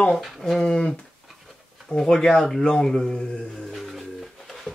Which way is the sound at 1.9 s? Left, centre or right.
Centre.